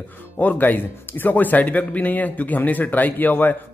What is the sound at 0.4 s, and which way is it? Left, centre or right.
Speech, left.